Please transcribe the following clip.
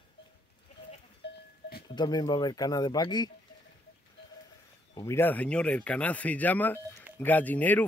¿Tú también vas a ver el canal de Paqui? Pues mirad, señores, el canal se llama Gallinero.